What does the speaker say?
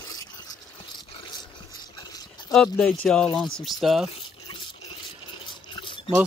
Update y'all on some stuff.